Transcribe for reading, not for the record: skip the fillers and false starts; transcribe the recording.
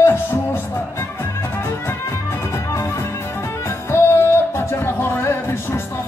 Σούστα. Όπα και να χορεύει σούστα.